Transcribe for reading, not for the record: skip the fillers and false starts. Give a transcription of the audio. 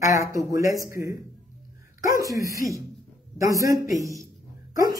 À la Togolaise que quand tu vis dans un pays, quand